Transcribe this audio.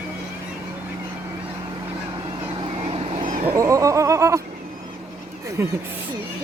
โอ้โอ้โอ้โอ้โอ้โอ้